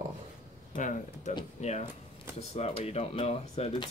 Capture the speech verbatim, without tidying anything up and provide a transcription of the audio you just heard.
Uh, it doesn't, yeah. Just so that way you don't mill. I said it's.